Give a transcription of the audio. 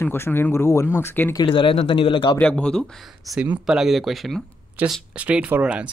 Question ಏನು ಗುರು, 1 ಮಾರ್ಕ್ಸ್ಗೆ ಏನು ಕೇಳಿದ್ದಾರೆ ಅಂತ ನೀವೆಲ್ಲ ಗಾಬರಿ ಆಗಬಹುದು. ಸಿಂಪಲ್ ಆಗಿದೆ question, just straight forward answer.